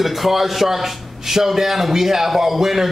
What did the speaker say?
The Card Shark Showdown, and we have our winner.